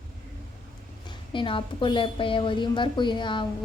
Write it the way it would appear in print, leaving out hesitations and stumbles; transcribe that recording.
నేను ఆపుకోలేకపోయా. ఉదయం వరకు.